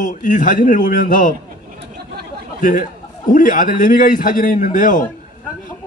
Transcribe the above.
이 사진을 보면서 이제 우리 아들내미가 이 사진에 있는데요.